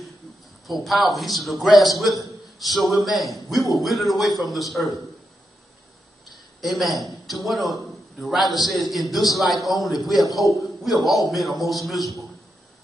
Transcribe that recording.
So powerful. He said, the grass withered, so will man. We will wither away from this earth. Amen. To one of the writer says, in this life only, if we have hope, we of all men are most miserable.